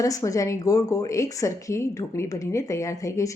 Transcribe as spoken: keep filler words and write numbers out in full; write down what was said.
સરસ મજાની ગોળ ગોળ એક સરખી ઢોકળી બનીને તૈયાર થઈ ગઈ છે.